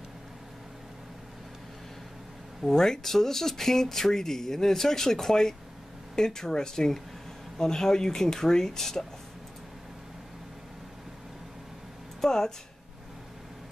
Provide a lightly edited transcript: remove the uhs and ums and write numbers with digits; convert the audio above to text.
Right, so this is Paint 3D, and it's actually quite interesting on how you can create stuff. But